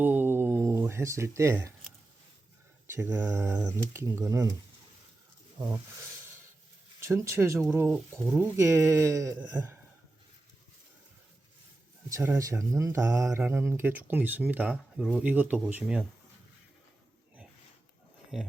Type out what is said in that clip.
했을 때 제가 느낀 거는 전체적으로 고르게 자라지 않는다라는 게 조금 있습니다. 이것도 보시면 예.